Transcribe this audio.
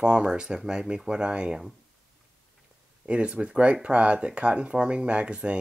Farmers have made me what I am. It is with great pride that Cotton Farming Magazine